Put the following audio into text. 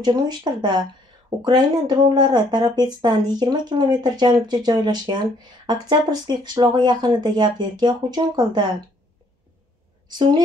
Hujum uyushtirdi. Ukraina dronlari Toropetsdan 20 kilometr janubda joylashgan Oktyabrskiy qishlog'i yaqinidagi obyektga hujum qildi. Suvni.